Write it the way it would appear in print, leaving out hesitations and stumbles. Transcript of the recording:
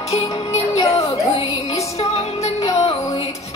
King and you're queen, you're strong then you're weak.